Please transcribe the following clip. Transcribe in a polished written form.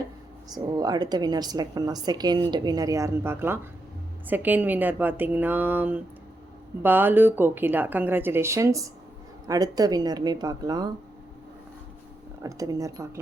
So அடுத்த winner select பண்ணலாம். Second winner யாருன்னு பார்க்கலாம். செகண்ட் வின்னர் பார்த்தீங்கன்னா பாலு கோகிலா. கங்க்ராச்சுலேஷன்ஸ். அடுத்த வின்னருமே பார்க்கலாம். அடுத்த வின்னர் பார்க்கலாம்.